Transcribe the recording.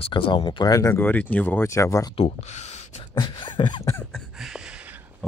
Сказал ему, правильно говорить не в роте, а во рту.